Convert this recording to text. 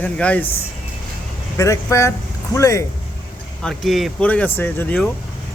Guys, brake pad খুলে আর কি পড়ে গেছে যদিও।